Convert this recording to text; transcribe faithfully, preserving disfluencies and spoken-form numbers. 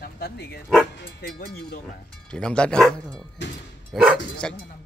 Năm tấn thì thêm có nhiêu đâu mà. Thì năm tấn đó thôi, ok. Rồi sắc, sắc.